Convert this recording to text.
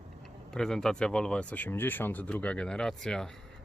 Prezentacja Volvo S80, druga generacja.